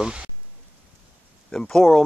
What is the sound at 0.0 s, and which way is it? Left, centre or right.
Speech, centre.